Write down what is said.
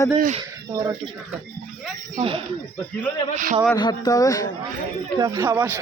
আবার হাঁটতে হবে, তারপর আবার।